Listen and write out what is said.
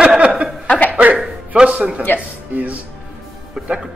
Okay. Okay. First sentence is Otaku.